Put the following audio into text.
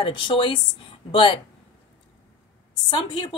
A choice, but some people